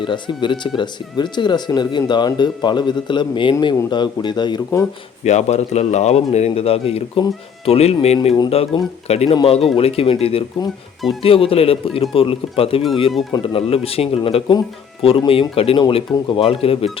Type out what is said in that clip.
ராசி விருச்சிக ராசி. விருச்சிக ராசினருக்கு இந்த ஆண்டு பல விதத்தில் மேன்மை உண்டாகக்கூடியதாக இருக்கும். வியாபாரத்தில் லாபம் நிறைந்ததாக இருக்கும். தொழில் மேன்மை உண்டாகும். கடினமாக உழைக்க வேண்டியது இருக்கும். உத்தியோகத்தில் இருப்பவர்களுக்கு பதவி உயர்வு போன்ற நல்ல விஷயங்கள் நடக்கும். பொறுமையும் கடின உழைப்பும் உங்கள் வாழ்க்கையில் வெற்றி.